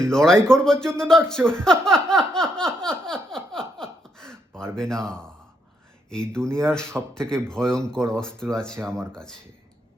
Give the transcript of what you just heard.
লড়াই করবার জন্য ডাকছো? পারবে না। এই দুনিয়ার সব থেকে ভয়ঙ্কর অস্ত্র আছে আমার কাছে।